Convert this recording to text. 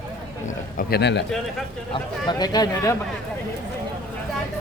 เอาแค่นั้นแหละ เอามาใกล้ๆหน่อยนะมาใกล้ๆ